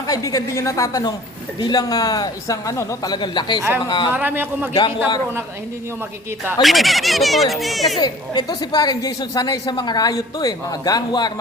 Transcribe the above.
Kaibigan, din yung natatanong bilang isang ano, no, talagang laki sa Ay, mga marami ako makikita, gang war. bro, na hindi niyo makikita. Ayun, totoo yun. Kasi ito si parang Jason sanay sa mga riot to eh, mga gang war.